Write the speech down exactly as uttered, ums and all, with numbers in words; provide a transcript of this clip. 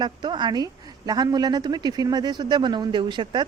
लागतो आणि लहान मुलांना तुम्ही टिफिनमध्ये सुद्धा बनवून देऊ शकता.